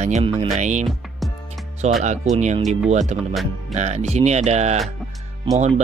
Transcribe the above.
Mengenai soal akun yang dibuat teman-teman. Nah, di sini ada mohon.